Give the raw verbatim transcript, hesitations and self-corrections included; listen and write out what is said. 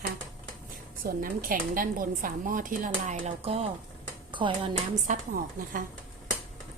ส่วนน้ำแข็งด้านบนฝาหม้อที่ละลายเราก็ คอยเอาน้ำซับออกนะคะ